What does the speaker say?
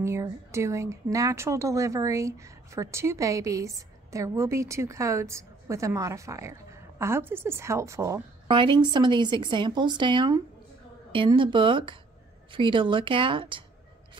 You're doing natural delivery for two babies, there will be two codes with a modifier. I hope this is helpful. Writing some of these examples down in the book for you to look at.